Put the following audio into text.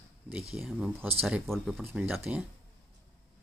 देखिए हमें बहुत सारे वॉलपेपर्स मिल जाते हैं।